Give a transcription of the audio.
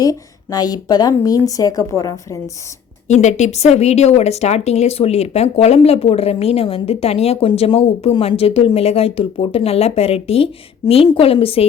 நான் இப்போ தான் மீன் சேர்க்க போகிறேன் ஃப்ரெண்ட்ஸ். இந்த டிப்ஸை வீடியோவோட ஸ்டார்டிங்லேயே சொல்லியிருப்பேன். குழம்புல போடுற மீனை வந்து தனியாக கொஞ்சமாக உப்பு, மஞ்சத்தூள், மிளகாய்த்தூள் போட்டு நல்லா பெரட்டி மீன் குழம்பு.